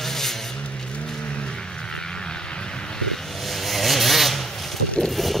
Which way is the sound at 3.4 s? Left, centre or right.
Centre.